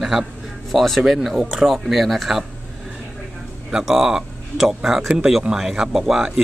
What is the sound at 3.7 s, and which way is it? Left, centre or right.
Speech, centre.